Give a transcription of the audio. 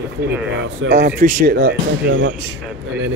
Recorded by ourselves. I appreciate that. Thank you very much. And then.